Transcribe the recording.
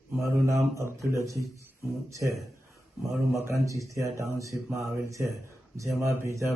મારું નામ અબ્દુલ અજીઝ છે. મારું મકાન ચિસ્તિયા ટાઉનશીપમાં આવેલ છે, જેમાં ભેજા.